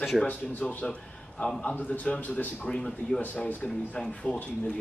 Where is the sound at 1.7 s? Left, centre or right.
Left.